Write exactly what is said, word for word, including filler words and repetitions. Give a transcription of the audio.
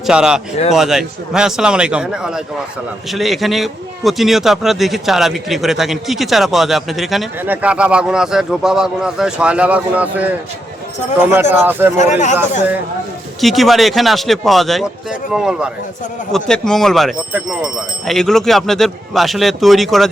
চারা পাওয়া যায়। ভাই আসসালামু আলাইকুম। ওয়ালাইকুম আসসালাম। আসলে এখানে প্রতিনিয়ত আপনারা দেখি চারা বিক্রি করে থাকেন, কি কি চারা পাওয়া যায় আপনাদের এখানে? এখানে কাটা বাগুন আছে, ধোপা বাগুন আছে, শয়লা বাগুন আছে, টমেটো আছে, মরিচ আছে। কি কি বারে এখানে আসলে পাওয়া যায়? প্রত্যেক মঙ্গলবারে। প্রত্যেক মঙ্গলবারে। প্রত্যেক মঙ্গলবারে। আর এগুলো কি আপনাদের আসলে তৈরি করা?